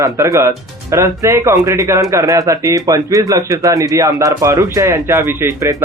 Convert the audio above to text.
अंतर्गत रस्ते काँक्रिटीकरण करण्यासाठी 25 लक्षाचा निधी आमदार फारुख शाह यांच्या विशेष प्रयत्न.